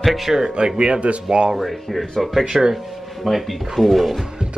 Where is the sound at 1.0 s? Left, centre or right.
Right.